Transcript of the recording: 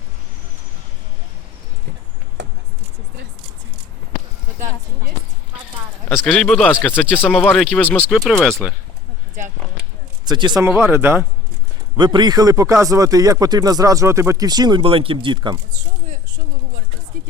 Здравствуйте, здравствуйте. Подарки есть? А скажіть, будь ласка, це ті самовари, які ви з Москви привезли? Дякую. Це ті самовари, да? Ви приїхали показувати, як потрібно зраджувати батьківщину маленьким діткам. От що ви говорите? Скільки